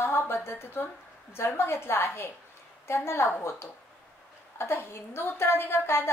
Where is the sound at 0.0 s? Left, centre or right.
Left.